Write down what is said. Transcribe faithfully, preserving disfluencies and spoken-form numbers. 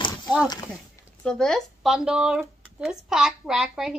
Okay, so this bundle, this pack rack right here.